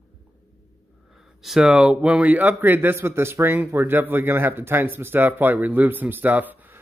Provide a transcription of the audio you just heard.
So when we upgrade this with the spring, we're definitely going to have to tighten some stuff, probably relube some stuff.